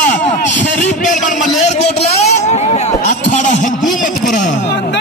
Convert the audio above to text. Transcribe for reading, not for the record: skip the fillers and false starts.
शरीफ पहलवान मलेरकोटला, अखाड़ा हुकूमतपुरा।